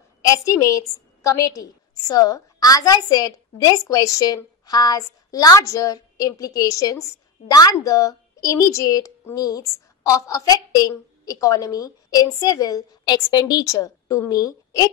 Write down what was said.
Estimates Committee? Sir, as I said, this question has larger implications than the immediate needs of affecting economy in civil expenditure. To me, it